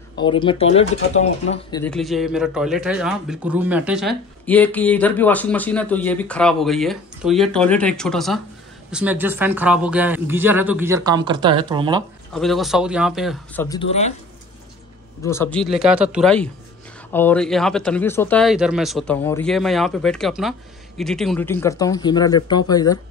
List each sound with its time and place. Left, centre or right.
0.2 s speech: centre
1.9 s speech: centre
12.4 s speech: centre
15.2 s speech: centre